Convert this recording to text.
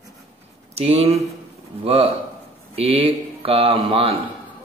3 व 1 का मान।